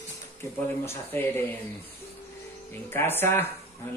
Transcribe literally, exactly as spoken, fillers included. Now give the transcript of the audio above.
Que podemos hacer en, en casa, ¿vale?